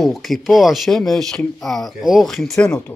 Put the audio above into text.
כי פה השמש, האור חמצן אותו.